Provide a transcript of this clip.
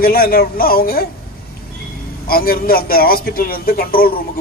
எல்லாம் என்ன அப்படின்னா, அவங்க அங்கேருந்து அந்த ஹாஸ்பிட்டல்லேருந்து கண்ட்ரோல் ரூமுக்கு.